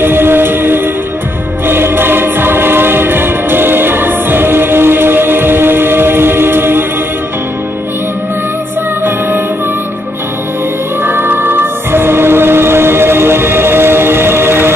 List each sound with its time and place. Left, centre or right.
0.0 s music: right
1.7 s choir: right
11.1 s music: right